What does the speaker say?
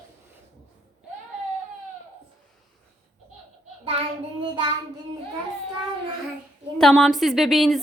Dandini dandini destan. Tamam, siz bebeğinizi